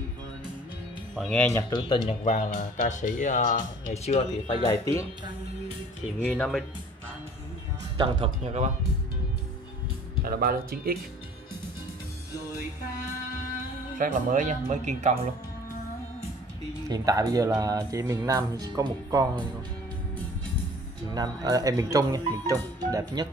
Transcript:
Và nghe nhạc trữ tình, nhạc vàng là ca sĩ ngày xưa thì phải dài tiếng thì nghe nó mới chân thật nha các bác. Đây là 309X, rất là mới nha, mới kiên công luôn. Hiện tại bây giờ là chỉ miền Nam có một con, miền Nam, em miền Trung nha, miền Trung đẹp nhất.